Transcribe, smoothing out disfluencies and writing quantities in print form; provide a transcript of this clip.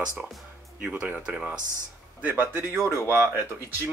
すということになっております。で、バッテリー容量は、1